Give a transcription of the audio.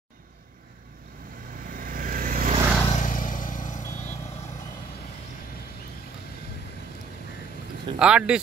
8।